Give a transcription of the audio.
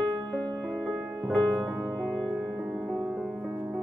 (no speech)